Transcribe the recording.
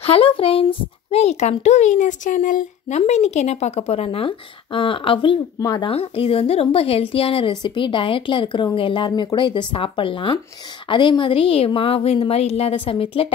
Hello friends, welcome to Venus channel. நம்ம இன்றைக்கி என்ன பார்க்க போகிறோன்னா அவல் உப்புமா தான். இது வந்து ரொம்ப ஹெல்த்தியான ரெசிபி. டயட்டில் இருக்கிறவங்க எல்லாருமே கூட இதை சாப்பிட்லாம். அதே மாதிரி மாவு இந்த மாதிரி இல்லாத சமயத்தில்.